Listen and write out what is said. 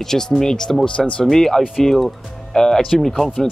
It just makes the most sense for me. I feel extremely confident.